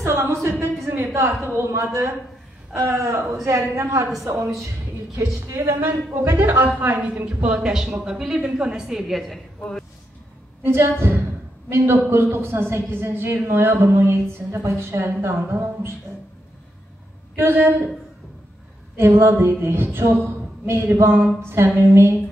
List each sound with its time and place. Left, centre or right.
0.2 s a sound: right
1.5 s a man's voice: right
1.8 s a woman's voice: right
5.5 s speech: right
6.6 s a woman's voice: right
8.9 s a woman's voice: centre
10.6 s a man's voice: right
17.4 s a man's voice: right
18.9 s a man's voice: right
20.2 s a sound: right
21.5 s a man's voice: right